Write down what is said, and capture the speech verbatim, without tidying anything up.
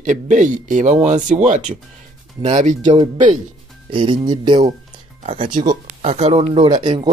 Ebbeeyi eba wansi, bw'atyo n'abiggyawo ebbeeyi erinnyiddewo. Akakiiko akalondoola enkola.